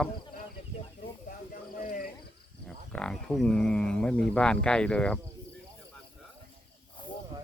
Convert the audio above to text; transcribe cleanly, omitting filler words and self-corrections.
ครับกลางทุ่งไม่มีบ้านใกล้เลยครับ